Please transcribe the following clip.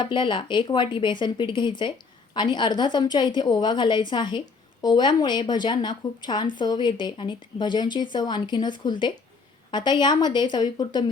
आपल्याला एक वाटी बेसन पीठ घ्यायचं आहे आणि अर्धा चमचा इथे ओवा घालायचा आहे. ओव्यामुळे भज्यांना खूप छान चव येते आणि भज्यांची चव आणखीनच खुलते. आता यामध्ये चवीपुरतं.